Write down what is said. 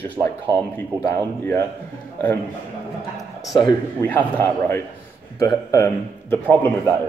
Just like calm people down, yeah. So we have that, right? But the problem with that